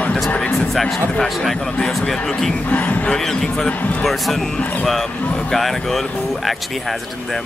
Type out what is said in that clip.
Contest predicts it's actually the fashion icon of the year. So we are really looking for the person, a guy and a girl who actually has it in them.